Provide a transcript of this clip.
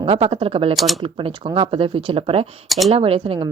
பக்கத்தில் இருக்க பெல் ஐக்கானை கிளிக் பண்ணி வச்சுக்கோங்க. அப்போ தான் ஃபியூச்சரில் போகிற எல்லா வீடியோஸும் நீங்கள்.